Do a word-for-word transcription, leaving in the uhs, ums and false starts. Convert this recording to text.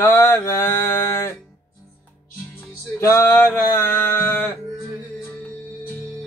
Tara. Tara.